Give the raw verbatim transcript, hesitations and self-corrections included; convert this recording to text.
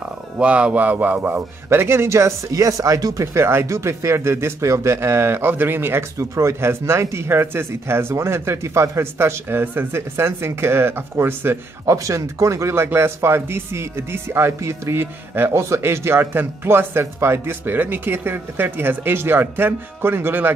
Wow, wow, wow, wow. But again, it just, yes, I do prefer, I do prefer the display of the uh, of the Realme X two Pro. It has ninety hertz, it has one hundred thirty-five hertz touch uh, sens sensing, uh, of course, uh, option, Corning Gorilla Glass five, D C, D C I P three, uh, also H D R ten plus certified display. Redmi K thirty has H D R ten, Corning Gorilla